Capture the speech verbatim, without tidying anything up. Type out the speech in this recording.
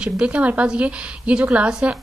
देखिए, हमारे पास ये ये जो क्लास है।